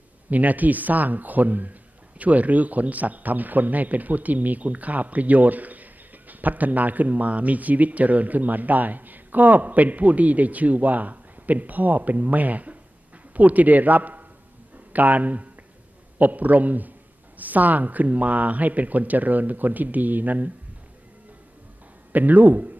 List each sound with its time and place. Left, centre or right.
0.3 s a man's voice: right
22.1 s a man's voice: right